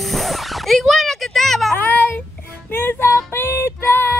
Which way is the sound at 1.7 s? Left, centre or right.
Left.